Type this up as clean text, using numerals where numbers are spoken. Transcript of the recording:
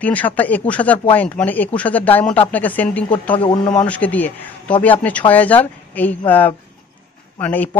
3 7 21,000 point, মানে 21,000 diamond আপনাকে sending করতে হবে অন্য মানুষকে দিয়ে, তবে আপনি 6,000 এই মানে এই।